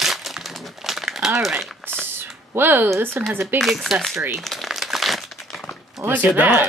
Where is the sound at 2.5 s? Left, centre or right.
Right.